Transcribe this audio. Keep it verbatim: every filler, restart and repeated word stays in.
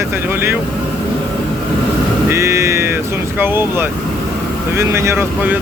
десять голів і Сумська область. То він мені розповідав.